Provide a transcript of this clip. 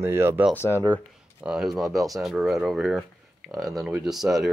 The belt sander. Here's my belt sander right over here. And then we just sat here.